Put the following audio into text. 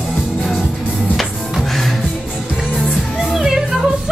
This isn't even the whole